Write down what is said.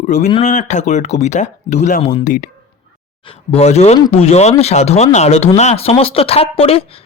রবীন্দ্রনাথ ঠাকুরের কবিতা ধুলা মন্দির। ভজন পূজন সাধন আরাধনা সমস্ত থাক পড়ে।